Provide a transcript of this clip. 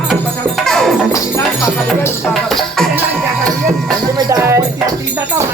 மஞ்சு மிட்டாய்.